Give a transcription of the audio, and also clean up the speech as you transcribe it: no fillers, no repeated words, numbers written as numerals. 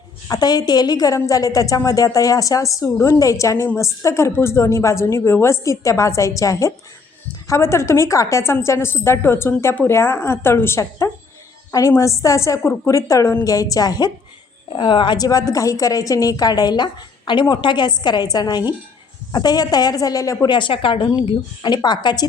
आता हे तेलही गरम झाले, त्याच्यामध्ये आता हे अशा सोडून द्यायच्या आणि मस्त खरपूस दोन्ही बाजूनी व्यवस्थित त्या भाजायच्या आहेत. हवं तर तुम्ही काट्या चमच्यानं सुद्धा टोचून त्या पुऱ्या तळू शकता आणि मस्त अशा कुरकुरीत तळून घ्यायच्या आहेत. अजिबात घाई करायची नाही काढायला आणि मोठा गॅस करायचा नाही. आता ह्या तयार झालेल्या पुऱ्या अशा काढून घेऊ आणि पाकाची.